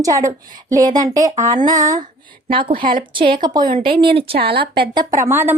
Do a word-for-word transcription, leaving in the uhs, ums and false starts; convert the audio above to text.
లేదంటే ఆ అన్న నాకు హెల్ప్ చేయకపోయి ఉంటే నేను చాలా పెద్ద ప్రమాదం.